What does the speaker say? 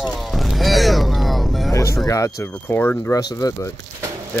Hell no, man. I just forgot to record the rest of it, but yeah.